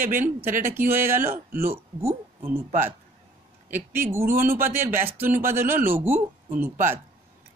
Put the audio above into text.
7, তাহলে এটা কি হয়ে গেল? লঘু অনুপাত। একটি গুরু অনুপাতের ব্যস্ত অনুপাত হলো লঘু অনুপাত।